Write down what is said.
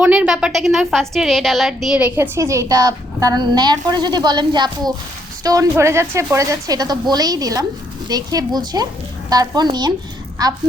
স্টোনের ব্যাপারটা কিন্তু আমি ফার্স্টে রেড অ্যালার্ট দিয়ে রেখেছি যে এটা, কারণ নেয়ার পরে যদি বলেন যে আপু স্টোন ঝরে যাচ্ছে, পড়ে যাচ্ছে, এটা তো বলেই দিলাম, দেখে বুঝে তারপর নিয়েন।